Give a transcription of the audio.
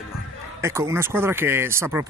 Ecco, una squadra che sa